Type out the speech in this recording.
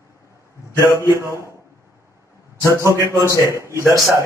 દ્રવ્યનો જથ્થો કેટલો છે એ દર્શાવે.